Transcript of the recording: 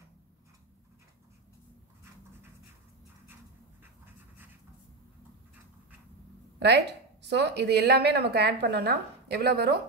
Right? So இது எல்லாமே நமக்கு ஆட் பண்ணோன்னா எவ்வளோ வரும்?